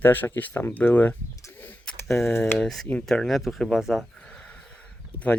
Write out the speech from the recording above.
Też jakieś tam były z internetu chyba za